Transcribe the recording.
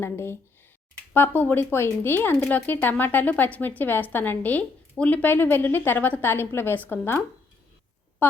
అండి. పప్పు ఉడికిపోయింది. అందులోకి టమాటాలు, పచ్చిమిర్చి వేస్తానండి. ఉల్లిపాయలు, వెల్లుల్లి తర్వాత తాలింపులో వేసుకుందాం.